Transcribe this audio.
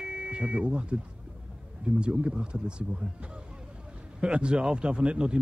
Ich habe beobachtet, wie man sie umgebracht hat letzte Woche. Hören Sie auf, davon hätten noch die